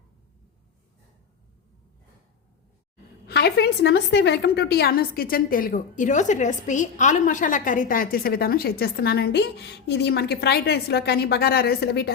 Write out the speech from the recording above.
Hi friends, నమస్తే. Welcome to T Anu's kitchen Telugu. ఈరోజు recipe ఆలు మసాలా కర్రీ తయారు చేసే విధానం షేర్ చేస్తున్నానండి. ఇది మనకి ఫ్రైడ్ రైస్లో కానీ బగారా రైస్లో వీటి